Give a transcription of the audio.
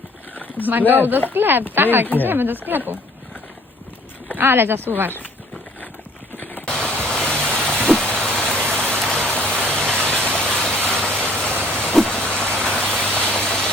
Ma go do sklep, tak, Pięknie. Idziemy do sklepu. Ale zasuwasz.